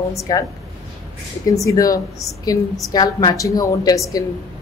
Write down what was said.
Own scalp. You can see the skin scalp matching her own test skin.